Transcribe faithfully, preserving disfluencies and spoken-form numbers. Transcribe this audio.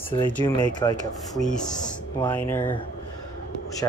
So they do make like a fleece liner, which